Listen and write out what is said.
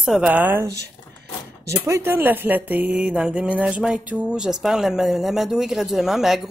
Sauvage. J'ai pas eu le temps de la flatter dans le déménagement et tout. J'espère l'amadouer graduellement, mais elle